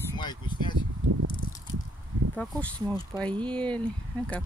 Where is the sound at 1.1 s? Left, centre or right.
Right.